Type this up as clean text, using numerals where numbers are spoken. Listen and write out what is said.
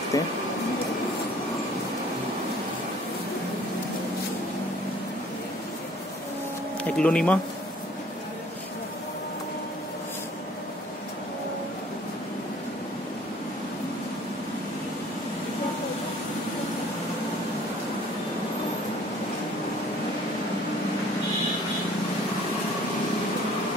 सकते हैं। एग्लोनिमा।